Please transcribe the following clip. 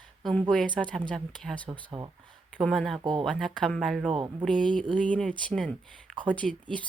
음부에서 잠잠케 하소서. 교만하고 완악한 말로 무례히 의인을 치는 거짓.